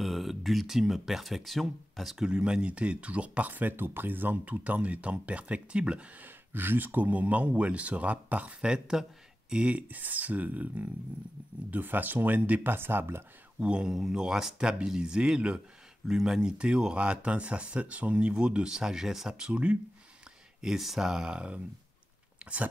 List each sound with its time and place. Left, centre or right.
0.0 s speech: centre
2.1 s speech: centre
6.2 s speech: right
12.6 s speech: right
13.6 s speech: right
13.8 s speech: centre
16.5 s speech: centre
19.5 s speech: right
20.6 s speech: centre; by 22.7 s right